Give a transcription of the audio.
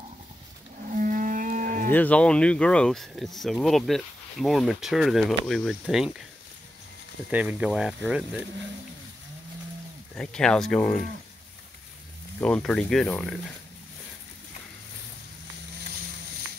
It is all new growth. It's a little bit more mature than what we would think that they would go after it, but that cow's going pretty good on it.